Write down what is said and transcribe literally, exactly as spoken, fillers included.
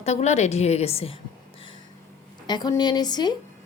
ভর্তাগুলো ready হয়ে গেছে। এখন নিয়ে নিচ্ছি।